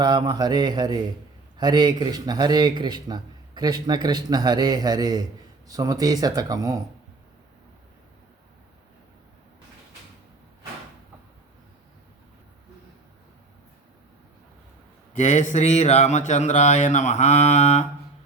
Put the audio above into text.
రామ హరే హరే, హరే కృష్ణ హరే కృష్ణ కృష్ణ కృష్ణ హరే హరే. సుమతీ శతకము. జయ శ్రీ రామచంద్రాయ నమః.